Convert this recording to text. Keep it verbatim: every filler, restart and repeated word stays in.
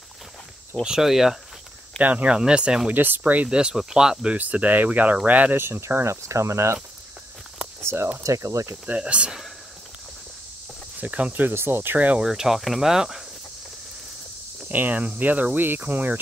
So we'll show you down here on this end. We just sprayed this with Plot Boost today. We got our radish and turnips coming up. So take a look at this. So come through this little trail we were talking about. And the other week when we were